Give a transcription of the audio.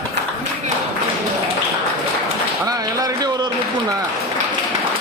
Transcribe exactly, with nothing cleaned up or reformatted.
அண்ணா, எல்லாருக்கிட்டையும் ஒரு ஒரு புக்குண்ணா.